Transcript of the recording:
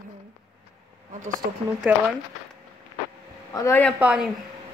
Mám to stopnuté len. A dámy a páni.